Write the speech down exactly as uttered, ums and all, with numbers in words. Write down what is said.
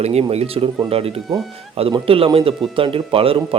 வழங்கி மகிழ்ச்சியுடன் கொண்டாடிட்டு இருக்கோம். அது மட்டும் இல்லாமல் இந்த புத்தாண்டில் பலரும்.